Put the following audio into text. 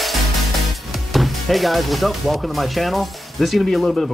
Hey guys, what's up? Welcome to my channel. This is gonna be a little bit of a